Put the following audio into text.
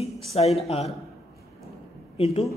Sine R into.